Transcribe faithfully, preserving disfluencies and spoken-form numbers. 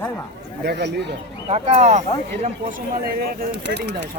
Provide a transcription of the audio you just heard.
কাকা, এরকম পশম মাল এরকম সেটিং দাও।